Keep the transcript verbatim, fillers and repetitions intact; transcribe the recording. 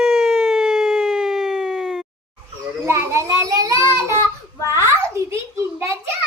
লা লা লা লা লা লা, ওয়াও, দিদি কিন্ডার।